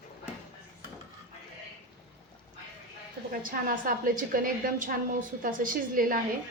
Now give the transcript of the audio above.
तर बघा, छान असं आपलं चिकन एकदम छान मऊसूत असं शिजलेलं आहे.